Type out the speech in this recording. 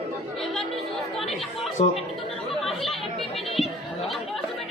ఎవరిని చూసుకొని ఇట్లా పోస్ట్ పెట్టుతున్నారు? ఒక మహిళ ఎంపీపీని ఇట్లా పోస్ట్.